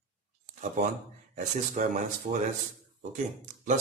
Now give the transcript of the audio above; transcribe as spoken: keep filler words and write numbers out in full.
upon S A square minus four S, okay, plus.